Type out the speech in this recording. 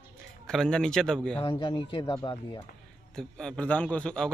खरंजा नीचे दब गया। खरंजा नीचे दबा दिया। तो प्रधान को।